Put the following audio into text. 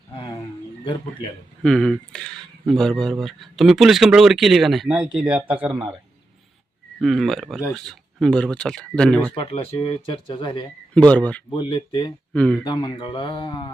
घर फुटलेलं. हं, हं. बरं बरं बरं तुम्ही पोलीस कंप्लेंट वगैरे केली का नाही? नाही केली, आता करणार आहे. बरं बरं जायचं. बरं बरं चालतं, धन्यवाद. पोलीस पाटलाशी चर्चा झाली आहे. बरं बरं बोलले ते. धामणगावला.